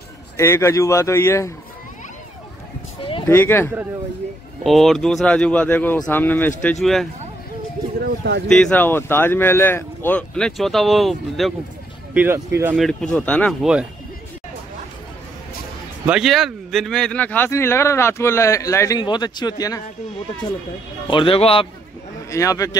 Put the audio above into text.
एक अजूबा तो ये, ठीक है, और दूसरा अजूबा देखो सामने में स्टेचू है, तीसरा वो ताजमहल है, और नहीं चौथा वो देखो पिरामिड कुछ होता है ना, वो है। बाकी यार दिन में इतना खास नहीं लग रहा, रात को लाइटिंग बहुत अच्छी होती है ना, बहुत अच्छा लगता है। और देखो आप यहाँ पे।